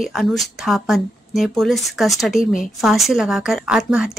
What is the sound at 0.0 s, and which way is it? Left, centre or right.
Speech, centre.